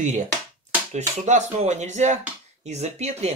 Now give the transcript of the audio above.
То есть сюда снова нельзя из-за петли.